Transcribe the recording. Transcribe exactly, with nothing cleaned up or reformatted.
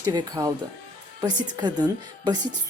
Ve kaldı. Basit kadın, basit.